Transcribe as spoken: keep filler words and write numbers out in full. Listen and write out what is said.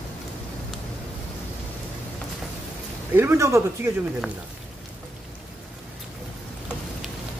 일 분 정도 더 튀겨주면 됩니다.